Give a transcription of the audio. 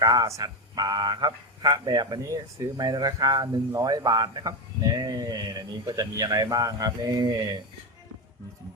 กล้าสัตว์ป่าครับพระแบบอันนี้ซื้อมาในราคา 100 บาทนะครับนี่ในนี้ก็จะมีอะไรบ้างครับนี่ มีสิง